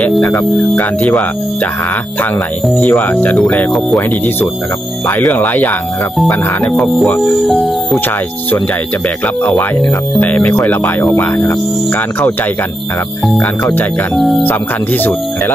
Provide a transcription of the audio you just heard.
นะครับ การที่ว่าจะหาทางไหนที่ว่าจะดูแลครอบครัวให้ดีที่สุดนะครับ หลายเรื่องหลายอย่างนะครับ ปัญหาในครอบครัว ผู้ชายส่วนใหญ่จะแบกรับเอาไว้นะครับ แต่ไม่ค่อยระบายออกมานะครับ การเข้าใจกันนะครับ การเข้าใจกันสำคัญที่สุดแต่ละ